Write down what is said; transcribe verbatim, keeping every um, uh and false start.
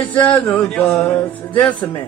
No bus. Dance.